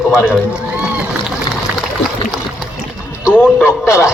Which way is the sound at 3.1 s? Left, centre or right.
Left.